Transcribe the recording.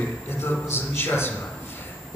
Это замечательно.